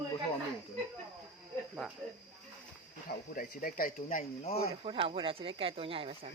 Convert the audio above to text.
บ่ท่อหมูตัวนี้ บ่ ผู้เฒ่าผู้ใดสิได้ไก่ตัวใหญ่นี่เนาะ ผู้เฒ่าผู้ใดสิได้ไก่ตัวใหญ่ว่าซั่น